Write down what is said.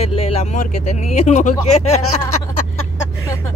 El amor que tenían, ¿o qué?